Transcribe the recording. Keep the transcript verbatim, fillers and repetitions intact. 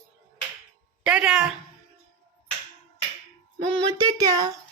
Tata Momo, tata.